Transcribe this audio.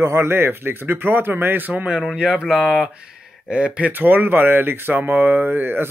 Har levt liksom. Du pratar med mig som om jag är någon jävla P12-are liksom. Och, alltså,